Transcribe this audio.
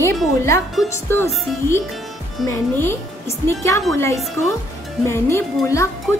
बोला कुछ तो सीख, मैंने, इसने क्या बोला इसको, मैंने बोला कुछ।